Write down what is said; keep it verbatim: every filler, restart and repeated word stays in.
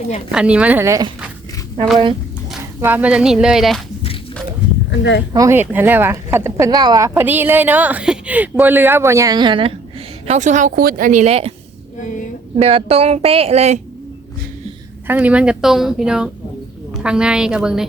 อันนี้มันหั่นแหละ มาเบิ่ง ว่ามันจะนี่เลยได้ อันใด เฮาเฮ็ดหั่นแหละว่ะเขาเพิ่นว่าว่าพอดีเลยเนาะ บ่เหลือบ่หยังหั้นนะ เฮาสู้เฮาคุดอันนี้แหละ แบบว่าตรงเป๊ะเลย ทางนี้มันก็ตรงพี่น้อง ทางในก็เบิ่งนี่